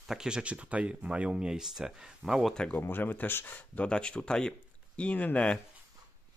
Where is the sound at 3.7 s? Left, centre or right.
Centre.